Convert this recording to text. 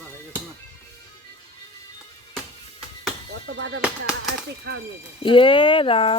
অত বাদাম আছে খাওয়া নিয়ে। এ।